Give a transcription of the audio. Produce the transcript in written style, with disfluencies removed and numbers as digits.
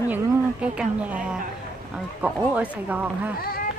Những cái căn nhà cổ ở Sài Gòn ha.